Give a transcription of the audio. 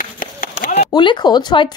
উল্লেখ্য, 36